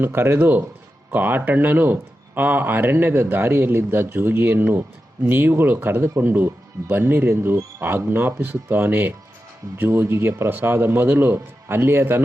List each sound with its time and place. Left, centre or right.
0.0 s speech: right